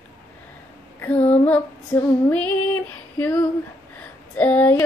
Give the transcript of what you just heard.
Come up to meet you, tell you.